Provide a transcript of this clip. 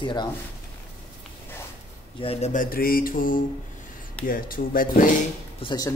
See around. Yeah, the battery two, yeah, two battery position.